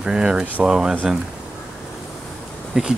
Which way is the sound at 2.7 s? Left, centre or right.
Centre.